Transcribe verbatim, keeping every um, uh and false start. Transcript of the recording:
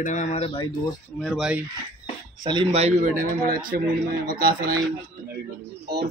बैठे हुए हमारे भाई दोस्त उमेर भाई, सलीम भाई भी बैठे हुए बड़े अच्छे मूड में, वकास राई और।